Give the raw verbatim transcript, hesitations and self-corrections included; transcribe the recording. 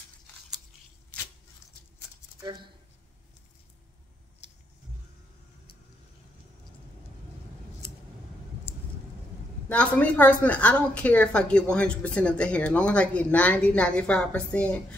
Now, for me personally, I don't care if I get one hundred percent of the hair. As long as I get ninety, ninety-five percent.